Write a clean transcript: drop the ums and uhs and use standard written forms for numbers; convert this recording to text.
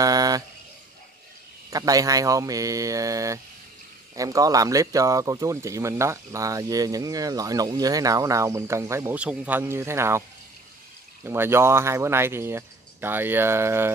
Cách đây 2 hôm thì em có làm clip cho cô chú anh chị mình đó là về những loại nụ như thế nào nào mình cần phải bổ sung phân như thế nào. Nhưng mà do hai bữa nay thì trời.